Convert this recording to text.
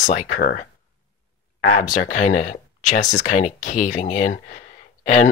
Like her abs are kind of, chest is kind of caving in. And